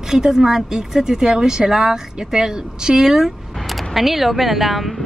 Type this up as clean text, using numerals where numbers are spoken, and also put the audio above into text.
קחי את הזמן, תהיי קצת יותר בשלך, יותר chill. אני לא בן אדם.